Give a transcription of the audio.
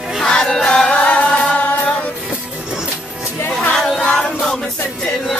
Had love. You had a lot of moments that didn't.